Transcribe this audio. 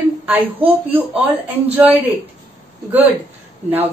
I hope you all enjoyed it. Good. Now.